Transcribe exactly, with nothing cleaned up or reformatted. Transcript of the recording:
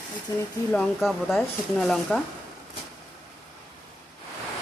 এখানে কি লঙ্কা বোধহয়, শুকনো লঙ্কা।